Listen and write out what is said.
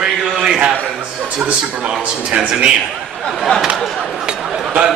Regularly happens to the supermodels from Tanzania. But